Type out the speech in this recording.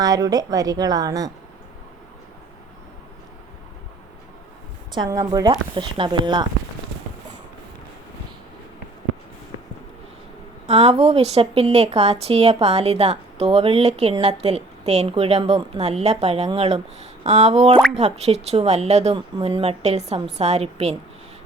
ആരുടെ വരികളാണ്? ചങ്ങമ്പുഴ കൃഷ്ണപിള്ള. ആവൂ വിശപ്പില്ലേ കാച്ചിയ പാലിതാ, തൂവെള്ളിക്കിണ്ണത്തിൽ തേൻകുഴമ്പും നല്ല പഴങ്ങളും ആവോളം ഭക്ഷിച്ചു വല്ലതും മുൻമട്ടിൽ സംസാരിപ്പിൻ.